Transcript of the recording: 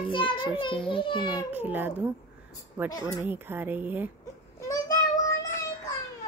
सोचते हैं कि मैं खिला दूँ, बट वो नहीं खा रही है।